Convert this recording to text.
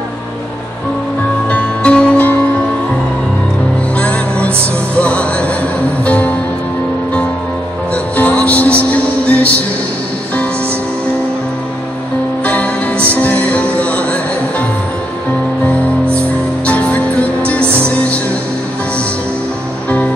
Man will survive the harshest conditions and stay alive through difficult decisions.